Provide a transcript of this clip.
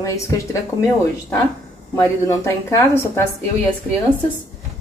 É isso que a gente vai comer hoje, tá? O marido não tá em casa, só tá eu e as crianças.